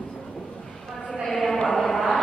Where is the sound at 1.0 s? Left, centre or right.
Centre.